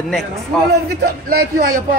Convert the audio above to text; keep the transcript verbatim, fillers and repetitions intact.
Next. We love get up like you and your partner.